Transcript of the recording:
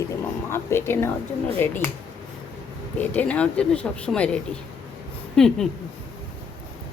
মা পেটে নেওয়ার জন্য রেডি, পেটে নেওয়ার জন্য সবসময় রেডি।